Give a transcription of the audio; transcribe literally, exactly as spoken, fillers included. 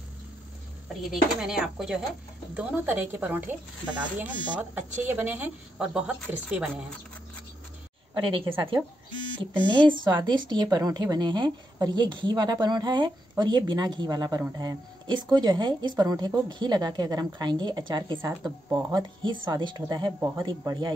और ये देखिए, मैंने आपको जो है दोनों तरह के परोठे बता दिए हैं। बहुत अच्छे ये बने हैं और बहुत क्रिस्पी बने हैं। और ये देखिए साथियों, कितने स्वादिष्ट ये परोठे बने हैं। और ये घी वाला परोठा है और ये बिना घी वाला परोठा है। इसको जो है, इस परोठे को घी लगा के अगर हम खाएंगे अचार के साथ तो बहुत ही स्वादिष्ट होता है, बहुत ही बढ़िया।